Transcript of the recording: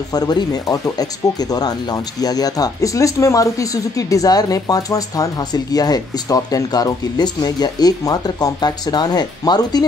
फरवरी में auto expo के दौरान लॉन्च किया गया था। इस लिस्ट में मारुति सुजुकी डिजायर ने 5वां स्थान हासिल किया है। इस टॉप 10 कारों की लिस्ट में यह एकमात्र कॉम्पैक्ट सेडान है। मारुति ने